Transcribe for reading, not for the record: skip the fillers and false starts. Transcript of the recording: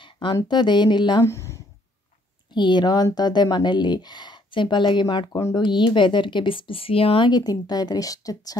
ಅಂಥದ್ದೇನಿಲ್ಲ, ಇರೋ ಅಂಥದ್ದೇ ಮನೇಲಿ ಸಿಂಪಲ್ಲಾಗಿ ಮಾಡಿಕೊಂಡು ಈ ವೆದರ್ಗೆ ಬಿಸಿ ಬಿಸಿಯಾಗಿ ತಿಂತಾಯಿದ್ರೆ ಎಷ್ಟು.